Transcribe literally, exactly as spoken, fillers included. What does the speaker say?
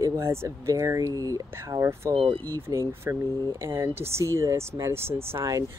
It was a very powerful evening for me, and to see this medicine sign.